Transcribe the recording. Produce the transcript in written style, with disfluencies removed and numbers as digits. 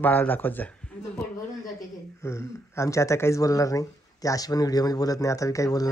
बाळाला दाखवत जा. आमचं पोट भरून जाते ते. आमच्या आता काहीच बोलणार नाही ते, अशी पण व्हिडिओमध्ये बोलत नाही, आता बी काही बोलणार.